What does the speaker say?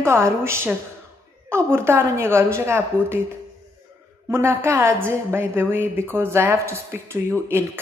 Karushek. Oburto ano nye karushekab kutit? Mnakaaje, by the way, because I have to speak to you in.